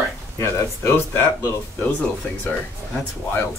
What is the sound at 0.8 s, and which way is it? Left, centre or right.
Speech, left.